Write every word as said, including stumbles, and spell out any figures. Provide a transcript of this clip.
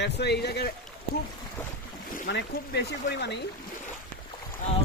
দেখছো, এই জায়গায় খুব মানে খুব বেশি পরিমাণেই।